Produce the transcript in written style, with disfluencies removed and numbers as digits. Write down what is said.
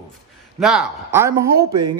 Now, I'm hoping